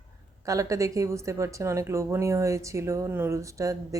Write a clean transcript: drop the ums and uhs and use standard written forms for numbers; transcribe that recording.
কালারটা দেখেই বুঝতে পারছেন অনেক লোভনীয় হয়েছিল নুডলসটা।